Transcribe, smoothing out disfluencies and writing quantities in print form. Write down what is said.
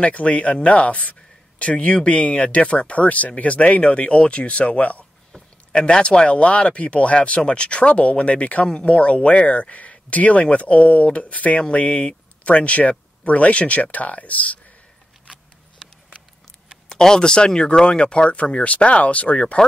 Ironically enough, to you being a different person because they know the old you so well. And that's why a lot of people have so much trouble when they become more aware dealing with old family, friendship, relationship ties. All of a sudden, you're growing apart from your spouse or your